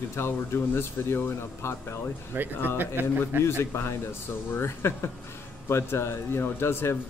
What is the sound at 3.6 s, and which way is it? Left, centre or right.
Speech, left.